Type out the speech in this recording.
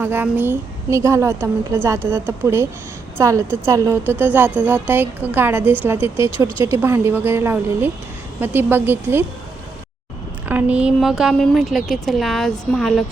मग आम्ही निघालो आता, म्हटलं जाता जाता पुढे चालतच चाललो होतो, तर जाता जाता एक गाडा दिसला, तिथे छोटी छोटी भांडी वगैरे लावलेली, मग ती बघितली आणि मग आम्ही म्हटलं की चला आज महालक्ष्मी.